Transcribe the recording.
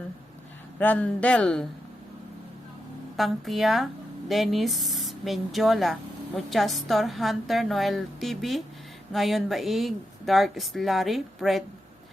Randel Tangkia, Dennis Mendiola, Muchastor Hunter, Noel TV, Ngayon Baig, Dark Slurry, Fred.